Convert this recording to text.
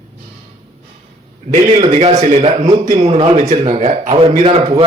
டெல்லியில் திகார் சிறையில் 103 நாள் வச்சிருந்தாங்க. அவர் மீதான புகார்.